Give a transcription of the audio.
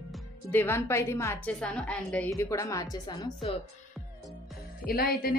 దివాన్ పైది మార్చేసాను అండ్ ఇది కూడా మార్చేసాను. సో ఇలా అయితేనే.